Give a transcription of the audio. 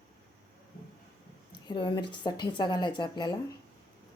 हिरव्या मिरचीचा ठेचा घालायचा आपल्याला.